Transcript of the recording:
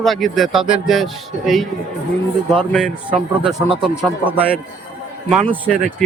অনুরাগীদের তাদের যে এই হিন্দু ধর্মের সম্প্রদায়, সনাতন সম্প্রদায়ের মানুষের একটি।